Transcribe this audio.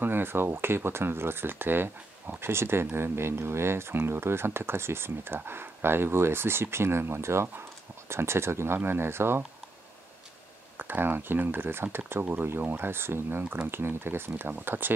통해서 OK 버튼을 눌렀을 때 표시되는 메뉴의 종류를 선택할 수 있습니다. Live SCP는 먼저 전체적인 화면에서 다양한 기능들을 선택적으로 이용을 할 수 있는 그런 기능이 되겠습니다. 뭐 터치.